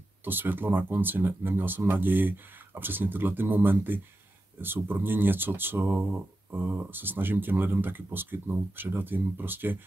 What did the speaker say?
to světlo na konci, neměl jsem naději a přesně tyhle ty momenty jsou pro mě něco, co se snažím těm lidem taky poskytnout, předat jim prostě.